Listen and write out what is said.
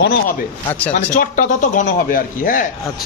ঘন হবে। আচ্ছা, মানে চটটা তত ঘন হবে আর কি। হ্যাঁ। আচ্ছা।